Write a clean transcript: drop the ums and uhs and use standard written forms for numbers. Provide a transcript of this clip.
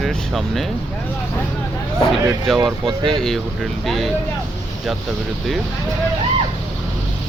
সামনে সিলেট যাওয়ার পথে এই হোটেলটি যাত্রা বিরতি।